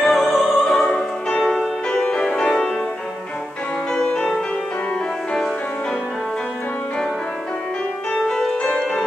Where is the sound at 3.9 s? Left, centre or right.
Centre.